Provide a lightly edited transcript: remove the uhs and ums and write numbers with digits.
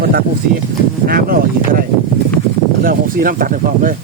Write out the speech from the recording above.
ตัด64น้ำเราออกอีกก็ได้ แล้ว64น้ำตัดให้พร้อมเลย